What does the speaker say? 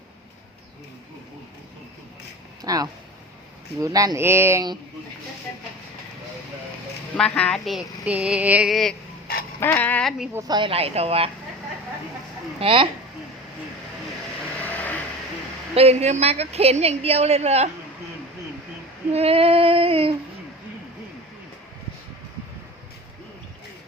อ้าว อยู่นั่นเอง มาหาเด็กๆ บ้านมีผู้ซอยไหลเถอะวะ ฮะ ตื่นขึ้นมาก็เข็นอย่างเดียวเลยเหรอ เฮ้ย